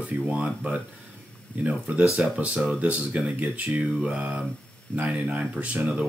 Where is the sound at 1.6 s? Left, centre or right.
Right.